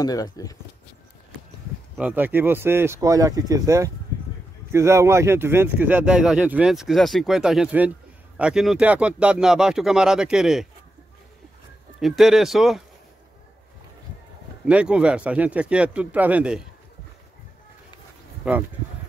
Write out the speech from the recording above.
Maneira aqui. Pronto, aqui você escolhe a que quiser. Se quiser um a gente vende, se quiser 10 a gente vende, se quiser 50 a gente vende. Aqui não tem a quantidade não, basta o camarada querer. Interessou? Nem conversa. A gente aqui é tudo para vender. Pronto.